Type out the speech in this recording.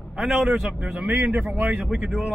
I know there's a million different ways that we could do a